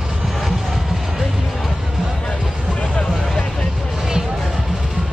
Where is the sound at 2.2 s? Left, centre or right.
Left.